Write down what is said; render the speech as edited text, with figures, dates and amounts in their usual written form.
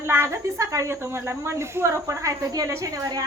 लागत ती सकाळी येतो म्हणला. म्हणली पोरं पण आहे तर गेल्या शनिवारी.